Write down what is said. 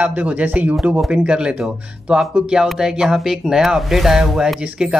आप देखो जैसे YouTube open कर लेते हो तो आपको क्या होता है कि यहाँ पे एक नया अपडेट आया हुआ है जिसके